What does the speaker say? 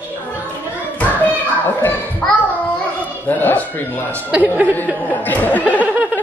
Okay. That ice cream lasts all day long.